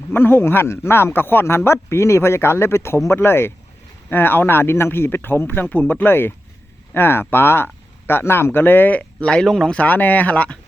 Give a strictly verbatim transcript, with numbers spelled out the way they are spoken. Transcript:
มันหุ่งหั่นน้ำกะค่อนหั่นเบิดปีนี้พยาการเลยไปถมเบิดเลย เออเอาหน้าดินทางพี่ไปถมทางพุ่นเบิดเลย อ่าปลากะน้ำก็เลยไหลลงหนองสาแน่ฮะละ